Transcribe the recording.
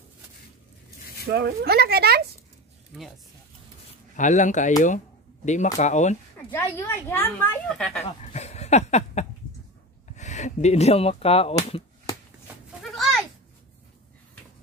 Mana kay dance? Yes. Halang kayo. Di makaon. Jayo ay hamayo. Di na makaon. Ay.